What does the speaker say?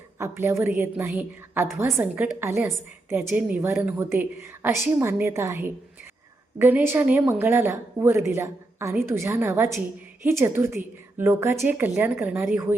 आपल्यावर येत नाही अथवा संकट आल्यास त्याचे निवारण होते, अशी मान्यता आहे. गणेशाने मंगळाला वर दिला आणि तुझ्या नावाची ही चतुर्थी लोकाचे कल्याण करणारी होईल.